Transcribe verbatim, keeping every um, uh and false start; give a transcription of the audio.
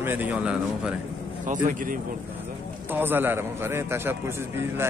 Bermaydiganlardan, mana qarang. Toza Greenfordlarda. Tozalari, mana qarang, tashlab qo'ysangiz bir yildan.